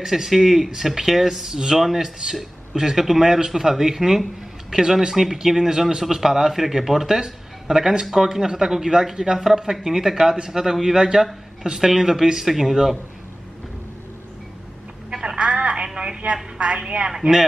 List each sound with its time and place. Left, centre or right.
0.0 s a man's voice: centre
15.0 s telephone: centre
16.5 s a man's voice: centre